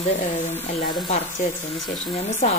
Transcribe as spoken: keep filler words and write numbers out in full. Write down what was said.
എല്ലാതും പറിച്ച് വെച്ചതിന് ശേഷം ഞാൻ.